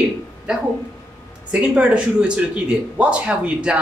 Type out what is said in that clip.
দেখো, সেকেন্ড প্যারাটা শুরু হয়েছিল কি দিয়ে? What have we done?